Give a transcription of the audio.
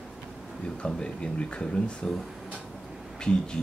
It'll come back again, recurrence. So PG.